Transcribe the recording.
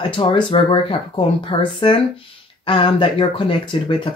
A Taurus, Virgo, or Capricorn person that you're connected with. A